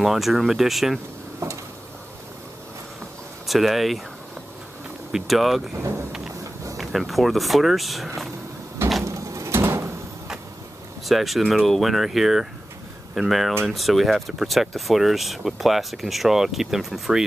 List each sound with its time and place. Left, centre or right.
0.0 s speech: centre
1.4 s a sound: right
3.4 s speech: centre
5.1 s speech: centre
6.8 s speech: centre
9.0 s a sound: right
11.1 s speech: centre